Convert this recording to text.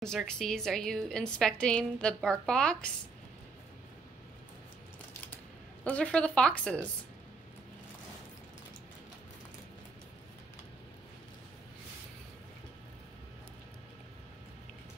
Xerxes, are you inspecting the BarkBox? Those are for the foxes.